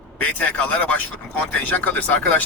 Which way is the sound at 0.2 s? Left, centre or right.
Left.